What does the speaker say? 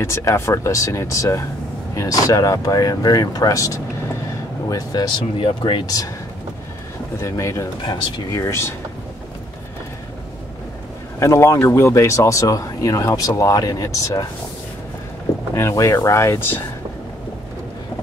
It's effortless in its setup. I am very impressed with some of the upgrades that they've made in the past few years. And the longer wheelbase also, you know, helps a lot in its in the way it rides.